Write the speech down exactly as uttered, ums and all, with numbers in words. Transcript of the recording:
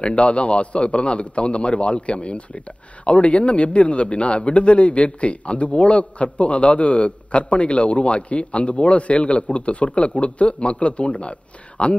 ரெண்டாவது தான் வாஸ்து, அதுக்கப்புறம் தான் அதுக்கு தகுந்த மாதிரி வாழ்க்கை அமையும்னு சொல்லிட்டேன். அவருடைய எண்ணம் எப்படி இருந்தது அப்படின்னா, விடுதலை வேட்கை, அது போல கற்ப அதாவது கற்பனைகளை உருவாக்கி அந்த போல செயல்களை கொடுத்து சொற்களை கொடுத்து மக்களை தூண்டினார். அந்த